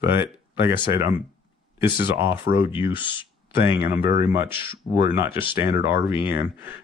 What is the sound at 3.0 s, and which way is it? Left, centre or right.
Speech, centre.